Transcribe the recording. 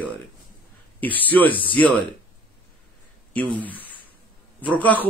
И все сделали. И в руках у